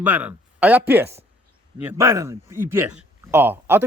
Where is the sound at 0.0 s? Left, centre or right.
Centre.